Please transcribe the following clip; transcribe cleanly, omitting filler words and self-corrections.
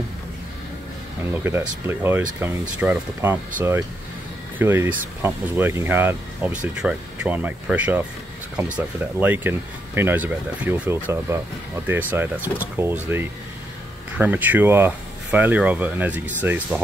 And look at that split hose coming straight off the pump. So clearly this pump was working hard, obviously try and make pressure to compensate for that leak, and who knows about that fuel filter, but I dare say that's what's caused the premature failure of it. And as you can see, it's the